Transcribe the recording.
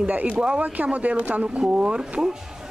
Igual a que a modelo tá no corpo.